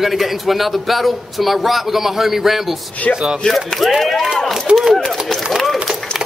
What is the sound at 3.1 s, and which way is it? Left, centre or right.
Speech, right.